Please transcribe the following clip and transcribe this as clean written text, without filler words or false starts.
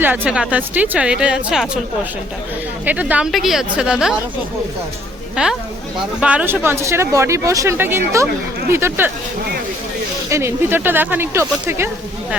যাচ্ছে কাঁথা স্টিচ, আর এটা যাচ্ছে আঁচল পোর্শনটা। এটার দামটা কি যাচ্ছে দাদা? হ্যাঁ, 1250। এটা বডি পোর্শনটা কিন্তু ভিতরটা এ নিন, ভিতরটা দেখান একটু ওপর থেকে। হ্যাঁ।